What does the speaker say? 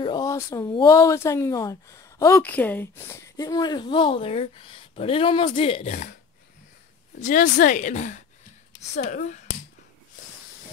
Awesome. Whoa, it's hanging on. Okay. Didn't want it to fall there, but it almost did. Just saying. So.